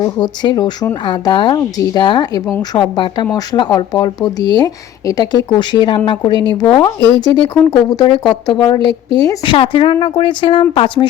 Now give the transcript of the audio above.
হচ্ছে রসুন, আদা, জিরা এবং সব বাটা মশলা অল্প অল্প দিয়ে এটাকে কষিয়ে রান্না করে নিব। এই যে দেখুন কবুতরের কত বড় লেগ পিস। সাথে রান্না করেছিলাম 5।